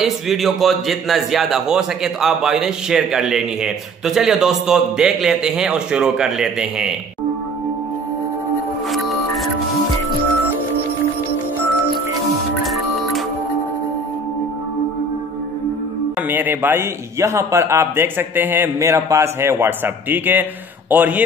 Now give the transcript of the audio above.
इस वीडियो को जितना ज्यादा हो सके तो आप भाई ने शेयर कर लेनी है। तो चलिए दोस्तों देख लेते हैं और शुरू कर लेते हैं। मेरे भाई यहाँ पर आप देख सकते हैं मेरा पास है व्हाट्सएप, ठीक है, और ये